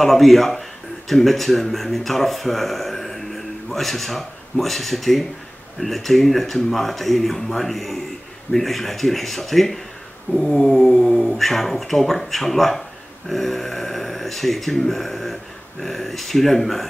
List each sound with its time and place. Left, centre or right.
0.0 s a man's voice: centre